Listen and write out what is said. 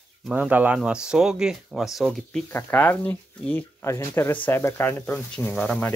Manda lá no açougue, o açougue pica a carne e a gente recebe a carne prontinha. Agora a Maria.